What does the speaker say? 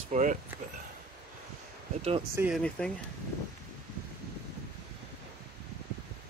For it, but I don't see anything.